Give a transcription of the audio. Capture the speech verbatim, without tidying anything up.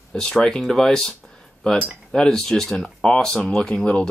a striking device. But that is just an awesome looking little